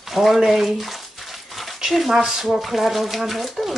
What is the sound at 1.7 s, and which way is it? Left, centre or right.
Speech, centre.